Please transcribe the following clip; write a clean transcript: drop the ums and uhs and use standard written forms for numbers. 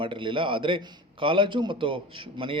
ಮಾಡಿರಲಿಲ್ಲ. ಆದರೆ ಕಾಲೇಜು ಮತ್ತು ಮನೆಯ.